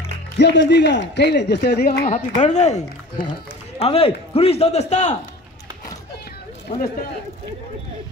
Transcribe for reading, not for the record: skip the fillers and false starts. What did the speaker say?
Dios bendiga. Kaylin, Dios te bendiga, mamá. Happy birthday. Amén. Chris, ¿dónde está? ¿Dónde está?